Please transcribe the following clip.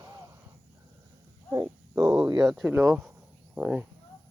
এই তো ইয়া ছিল ওই।